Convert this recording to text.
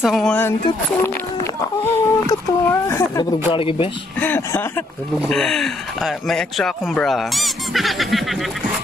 Katawan, katawan. Oh, katawan. Ano ba bra lagi, bes? Ano bra? Ah, may extra akong bra.